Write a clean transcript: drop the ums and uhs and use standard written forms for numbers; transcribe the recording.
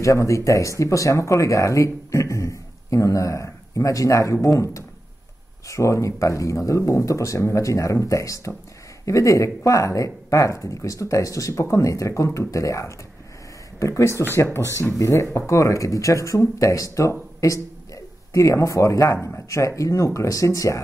Leggiamo dei testi, possiamo collegarli in un immaginario Ubuntu. Su ogni pallino dell'Ubuntu possiamo immaginare un testo e vedere quale parte di questo testo si può connettere con tutte le altre. Per questo sia possibile, occorre che di ciascun testo tiriamo fuori l'anima, cioè il nucleo essenziale.